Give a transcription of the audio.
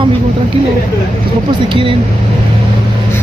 Amigo, tranquilo. Tus papás te quieren.